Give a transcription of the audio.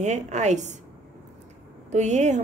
हैं आइस। तो ये।